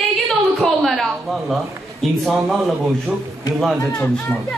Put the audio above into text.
Sevgi dolu kollara. İnsanlarla, insanlarla boğuşup yıllarca çalışmak.